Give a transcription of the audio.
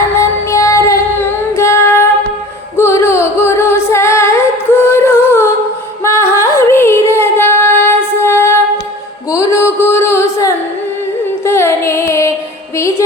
ಅನನ್ಯರಂಗ ಗುರು ಗುರು ಸದ್ಗುರು ಮಹಾವೀರದಾಸ ಗುರು ಗುರು ಸಂತನೇ. ವಿಜಯ.